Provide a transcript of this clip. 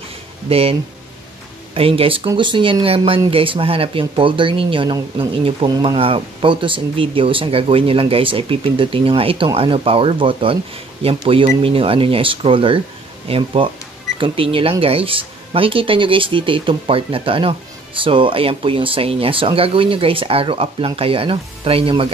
Then, ayun guys, kung gusto niyo naman guys mahanap yung folder ninyo ng inyo pong mga photos and videos, ang gagawin niyo lang guys ay pipindutin niyo nga itong ano, power button. Yan po yung menu ano niya, scroller. Ayan po. Continue lang guys. Makikita nyo guys dito itong part na to ano. So, ayan po yung sign niya. So, ang gagawin nyo guys, arrow up lang kayo ano. Try nyo mag